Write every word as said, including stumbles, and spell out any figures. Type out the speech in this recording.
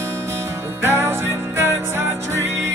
A thousand nights I dream.